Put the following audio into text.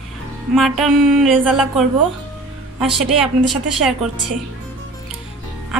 Mutton rezala করব, আর সেটাই আপনাদের সাথে শেয়ার করছি।